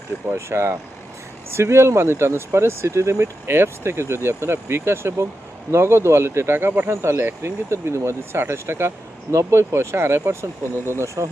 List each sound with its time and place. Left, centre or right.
0.3 s speech: right
11.0 s speech: right